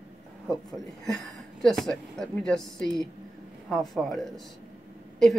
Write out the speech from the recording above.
Hopefully. Just a sec. Let me just see how far it is. If